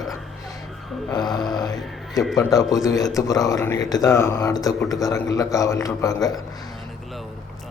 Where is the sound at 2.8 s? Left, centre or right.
Centre.